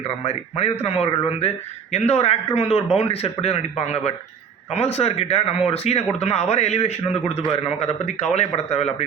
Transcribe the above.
மாதிரி மணிரத்னம் அவர்கள் வந்து எந்த ஒரு ஆக்டரும் வந்து ஒரு பவுண்டரி செட் பண்ணி தான் நடிப்பாங்க. பட் கமல் சார் கிட்ட நம்ம ஒரு சீனை கொடுத்தோம்னா அவரே எலிவேஷன் வந்து கொடுத்துப்பாரு, நமக்கு அதை பற்றி கவலைப்பட தேவையில்லை.